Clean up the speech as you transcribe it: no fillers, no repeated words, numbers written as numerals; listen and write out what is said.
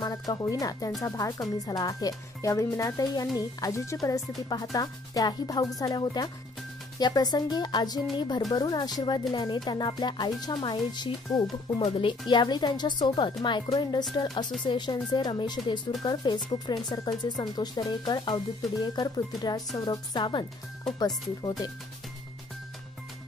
प्रमाणात का होईना त्यांचा भार कमी झाला आहे. यावेळी मीनाताई यांनी आजीची परिस्थिती पाहता त्याही भावूक झाल्या होत्या. या प्रसंगी आजींनी भरभरून आशीर्वाद दिल्याने त्यांना आपल्या आईच्या मायेची ऊब उमगली. यावेळी त्यांच्यासोबत मायक्रो इंडस्ट्रियल असोसिएशनचे रमेश देसूरकर, फेसबुक फ्रेंड सर्कलचे संतोष दरेकर, अवधूत तुडियेकर, पृथ्वीराज सौरभ सावंत उपस्थित होते.